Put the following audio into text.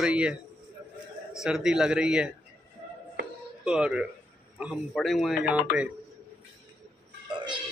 रही है, सर्दी लग रही है और हम पड़े हुए हैं यहाँ पे।